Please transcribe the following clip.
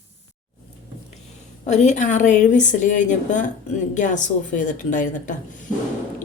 ഒരു 6-7 വിസിൽ കഴിഞ്ഞപ്പോൾ gas off ചെയ്തിട്ടുണ്ടായിരുന്നു കേട്ടോ.